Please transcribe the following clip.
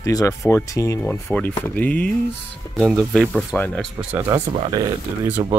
These are 14, 140 for these. Then the Vaporfly Next Percent. That's about it. These are